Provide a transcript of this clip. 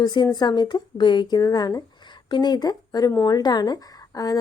Use ചെയ്യുന്ന സമയത്ത് ഉപയോഗിക്കുന്നതാണ്. പിന്നെ ഇത് ഒരു മോൾഡാണ്.